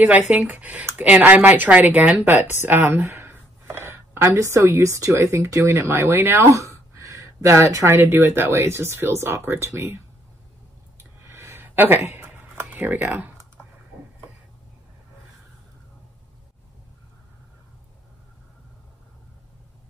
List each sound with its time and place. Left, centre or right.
0.0 s speech: centre
3.0 s speech: right
3.3 s chopping: right
4.3 s speech: right
11.0 s a sound: right
12.7 s speech: right